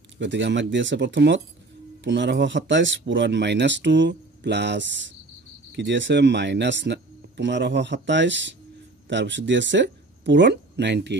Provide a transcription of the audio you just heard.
গতিকে আমাক দি আছে প্ৰথমত 1527 পূৰণ -2 প্লাছ কি দি আছে মাইনাছ 1527, তাৰপিছত দি আছে পূৰণ 98।